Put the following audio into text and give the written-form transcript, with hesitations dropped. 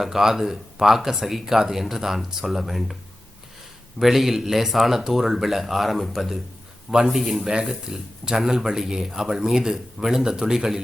காது பார்க்க சகிக்காது என்றுதான் சொல்ல வேண்டும். வெளியில் லேசான தூறல் விழ ஆரம்பிப்பது. வண்டியின் வேகத்தில் ஜன்னல் வழியே அவள் மீது விழுந்த துளிகளில்.